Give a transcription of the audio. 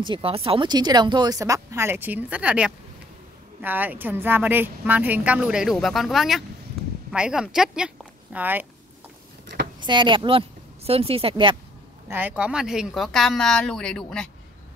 Chỉ có 69 triệu đồng thôi, Spark 209 rất là đẹp. Đấy, trần da 3D, màn hình cam lùi đầy đủ bà con các bác nhé. Máy gầm chất nhé. Đấy. Xe đẹp luôn, sơn xi sạch đẹp. Đấy, có màn hình, có cam lùi đầy đủ này.